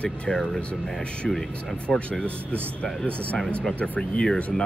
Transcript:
Terrorism, mass shootings. Unfortunately, this assignment's been up there for years and